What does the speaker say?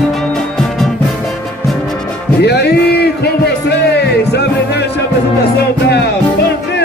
E aí, com vocês, a brilhante apresentação da Bandeira.